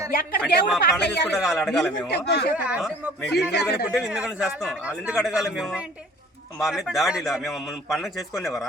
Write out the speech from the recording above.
అంటే మా పండుగ చేసుకుంటే వాళ్ళు అడగాలి మేము. మేము హిందువులు అనుకుంటే హిందువులు చేస్తాం, వాళ్ళు ఎందుకు అడగాలి మేము? మా మీద దాడిలా మేము పండుగ చేసుకునేవారా?